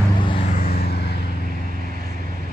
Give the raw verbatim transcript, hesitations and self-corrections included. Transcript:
(no speech)